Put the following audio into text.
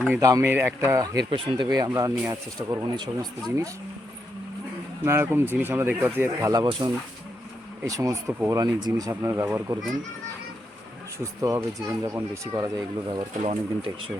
আমি দামের একটা হেরফের শুনতে পেয়ে আমরা নেওয়ার চেষ্টা করবো না এই সমস্ত জিনিস। নানা রকম জিনিস আমরা দেখতে পাচ্ছি, থালা বাসন, এই সমস্ত পৌরাণিক জিনিস আপনারা ব্যবহার করবেন, সুস্থভাবে জীবনযাপন বেশি করা যায় এগুলো ব্যবহার করলে অনেকদিন টেকসই।